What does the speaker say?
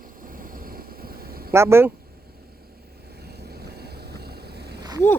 นับเบิ่ง วู้